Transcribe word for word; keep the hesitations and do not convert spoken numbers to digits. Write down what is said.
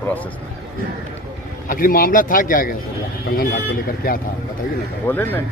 Process में है। आखिर मामला था क्या सर, कंगन घाट को लेकर क्या था, बताइए ना। बोले नहीं।